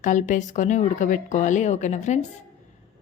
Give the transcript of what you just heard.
కలిపేసుకొని ఉడకబెట్టుకోవాలి. ఓకేనా ఫ్రెండ్స్?